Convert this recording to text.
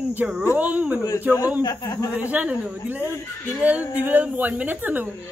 Jerome, you know, Jerome version, you know, the little 1 minute, you know.